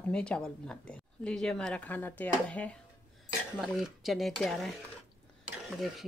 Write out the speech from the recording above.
में चावल बनाते हैं। लीजिए हमारा खाना तैयार है, हमारे चने तैयार हैं। देखिए।